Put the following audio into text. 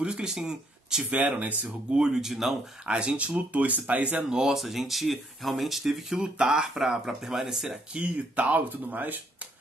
Por isso que eles tiveram, né, esse orgulho de não, a gente lutou, esse país é nosso, a gente realmente teve que lutar para permanecer aqui e tal e tudo mais.